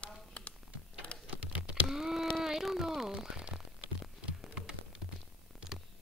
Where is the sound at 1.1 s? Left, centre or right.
Left.